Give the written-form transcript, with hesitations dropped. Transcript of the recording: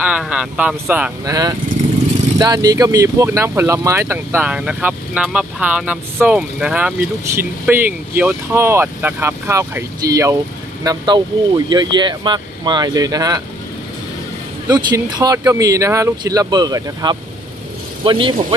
อาหารตามสั่งนะฮะ ด้านนี้ก็มีพวกน้ำผลไม้ต่างๆนะครับ น้ำมะพร้าวน้ำส้มนะฮะ มีลูกชิ้นปิ้ง เกี๊ยวทอดนะครับ ข้าวไข่เจียว น้ำเต้าหู้เยอะแยะมากมายเลยนะฮะ ลูกชิ้นทอดก็มีนะฮะ ลูกชิ้นระเบิดนะครับ วันนี้ผมก็